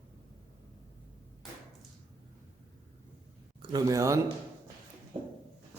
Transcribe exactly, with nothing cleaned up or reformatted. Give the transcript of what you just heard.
그러면.